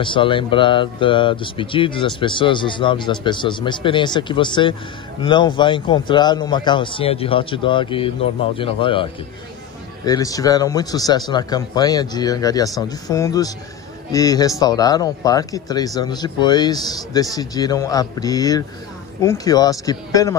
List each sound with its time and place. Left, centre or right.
0.0 s speech: centre